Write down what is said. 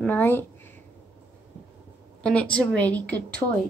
Knight, and it's a really good toy.